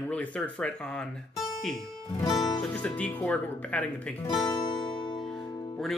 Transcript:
Really third fret on E. So just a D chord, but we're adding the pinky. We're going to